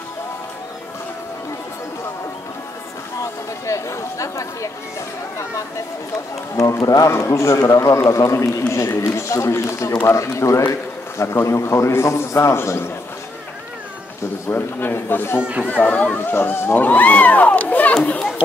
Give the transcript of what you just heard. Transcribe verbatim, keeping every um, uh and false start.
No brawo, duże brawa dla Dominiki Zieniewicz z Trzebieszyckiego Martin Turek na koniu Horyzont Zdarzeń. Bezbłędnie, bez punktów karnych, czas w normie.